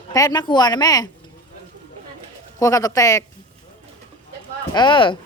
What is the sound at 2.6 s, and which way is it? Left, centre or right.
Speech, centre.